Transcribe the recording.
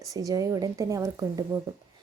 സിജോയെ ഉടൻ തന്നെ അവർ കൊണ്ടുപോകും.